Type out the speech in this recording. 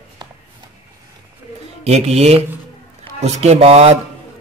एक ये, उसके बाद।